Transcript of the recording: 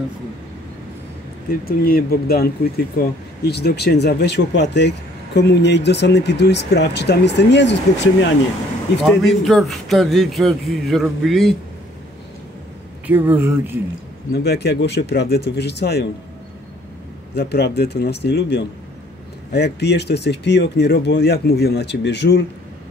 Ty tu nie Bogdankuj, tylko idź do księdza, weź łopatek, komunie, idź do sanepidu i sprawdź, czy tam jest ten Jezus po przemianie. I wtedy... Pamiętasz wtedy, co ci zrobili? Cię wyrzucili. No bo jak ja głoszę prawdę, to wyrzucają. Za prawdę to nas nie lubią. A jak pijesz, to jesteś pijok, nierobo, jak mówią na ciebie, żul.